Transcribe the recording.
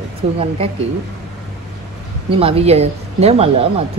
Thương anh các kiểu. Nhưng mà bây giờ nếu mà lỡ mà.